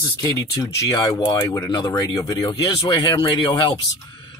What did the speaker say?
This is KD2GIY with another radio video. Here's where ham radio helps.